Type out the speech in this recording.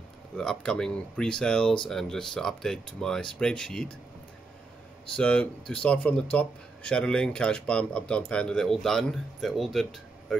The upcoming pre-sales and just an update to my spreadsheet. So to start from the top, Shadowlink, Cash Pump, Updown Panda, they're all done. They all did